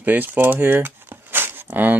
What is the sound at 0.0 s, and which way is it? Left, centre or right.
Speech, right.